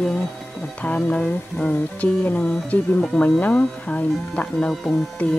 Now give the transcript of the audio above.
យើងបន្ថែមនៅជីនិងជីពីមុខមិញហ្នឹងហើយដាក់នៅពងទា។